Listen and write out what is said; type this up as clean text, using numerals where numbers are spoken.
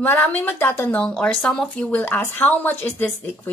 Maraming magtatanong or some of you will ask, how much is this liquid?